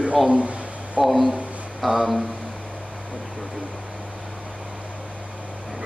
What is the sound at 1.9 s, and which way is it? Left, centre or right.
Speech, centre.